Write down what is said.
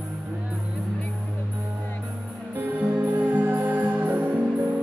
(no speech)